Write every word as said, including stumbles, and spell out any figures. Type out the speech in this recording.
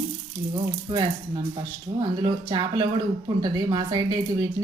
ఇదిగో ఉప్పు వేస్తున్నాను ఫస్ట్. అందులో చేపలో కూడా ఉప్పు ఉంటుంది. మా సైడ్ అయితే వీటిని.